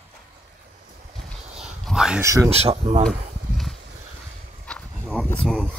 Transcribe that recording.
Oh, hier schön Schatten, Mann. Hier unten so ein